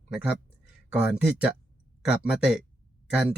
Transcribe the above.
นะครับ ก่อนที่จะกลับมาเตะกัน